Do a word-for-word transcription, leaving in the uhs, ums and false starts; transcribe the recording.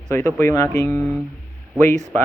So ito po yung aking ways.